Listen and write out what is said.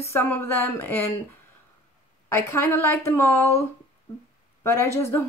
Some of them, and I kind of like them all, but I just don't